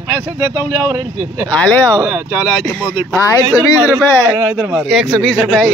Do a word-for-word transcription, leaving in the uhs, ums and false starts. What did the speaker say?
पैसे देता हूँ, ले आओ रेड़ी से। हाँ, ले आओ। चल आज तो बहुत। हाँ, एक सौ बीस रुपए। इधर मारे। एक सौ बीस रुपए।